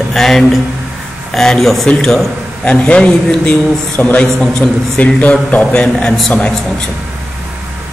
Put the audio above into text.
And your filter, and here you will do summarize function with filter, top n and summax function.